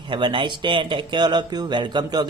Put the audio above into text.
Have a nice day and take care all of you. Welcome to.